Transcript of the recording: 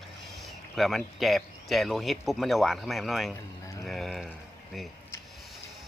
เผื่อมันแจบแจโลหิตปุ๊บมันจะหวานขึ้นมาแหมหน่อย เออ นี่